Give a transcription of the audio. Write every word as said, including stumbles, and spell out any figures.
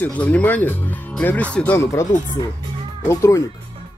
За внимание. Приобрести данную продукцию Eltronic.